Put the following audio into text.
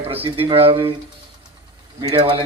प्रसिद्धी मिळावी, मीडियावाल्यांनी.